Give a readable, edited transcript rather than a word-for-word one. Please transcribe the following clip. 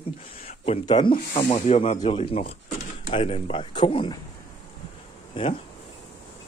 Und dann haben wir hier natürlich noch einen Balkon. Ja.